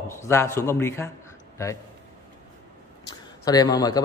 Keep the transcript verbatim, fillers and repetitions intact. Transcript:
ra xuống âm ly khác. Đấy. Sau đây em mời các